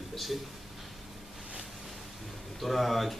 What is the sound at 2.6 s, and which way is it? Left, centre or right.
Speech, centre.